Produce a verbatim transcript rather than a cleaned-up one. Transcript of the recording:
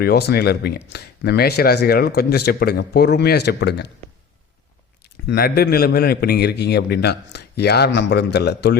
யோசனையில் இருப்பீங்க. இந்த மேஷ ராசிக்காரர்கள் கொஞ்சம் ஸ்டெப் எடுங்க, பொறுமையாக ஸ்டெப் எடுங்க. நடு நிலைமையில் இப்போ நீங்கள் இருக்கீங்க அப்படின்னா யார் நம்புறதுன்னு தெரில. தொழில்.